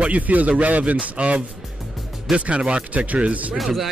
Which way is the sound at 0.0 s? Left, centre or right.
Right.